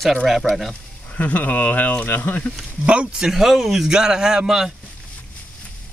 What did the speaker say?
Out of rap right now. Oh, hell no. Boats and hoes gotta have my.